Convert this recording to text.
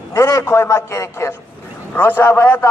Nereye koymak gerekir? Rojava'ya da.